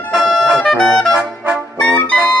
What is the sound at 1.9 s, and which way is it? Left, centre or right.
Music, left.